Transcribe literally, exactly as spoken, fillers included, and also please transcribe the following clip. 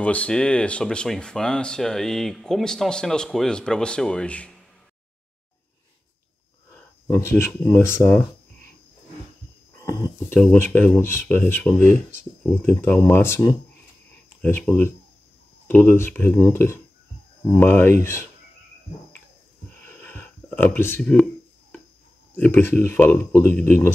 Você, sobre sua infância e como estão sendo as coisas para você hoje. Antes de começar, eu tenho algumas perguntas para responder. Vou tentar ao máximo responder todas as perguntas, mas a princípio eu preciso falar do poder de Deus na